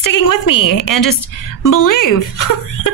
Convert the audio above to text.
Sticking with me and just believe.